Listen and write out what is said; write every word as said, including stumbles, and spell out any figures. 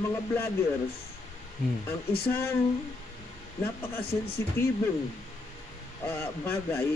Mga vloggers Hmm. ang isang napakasensitibong ah, bagay.